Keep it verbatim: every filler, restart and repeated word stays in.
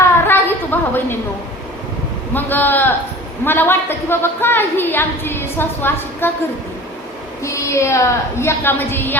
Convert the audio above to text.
राग येतो भावा बहिणींनो. मग अं, मला वाटतं की बाबा का ही आमची सासू अशी का करते की अं, एका म्हणजे.